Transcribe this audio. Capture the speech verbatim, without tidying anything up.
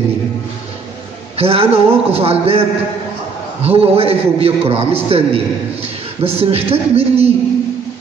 ها أنا واقف على الباب، هو واقف وبيقرع مستني، بس محتاج مني.